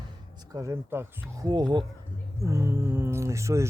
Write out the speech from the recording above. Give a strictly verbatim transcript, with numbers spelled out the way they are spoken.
Скажімо так, сухого, м, щось.